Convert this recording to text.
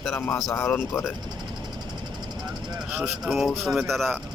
তারা মাছ আহরণ করে। শুষ্ক মৌসুমে তারা।